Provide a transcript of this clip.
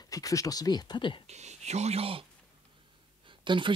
Fick förstås veta det. Ja, ja. Den.